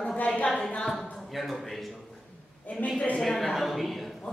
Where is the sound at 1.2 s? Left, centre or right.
Centre.